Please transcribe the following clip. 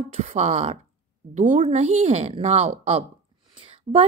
फार, दूर नहीं है, नाउ अब। बट।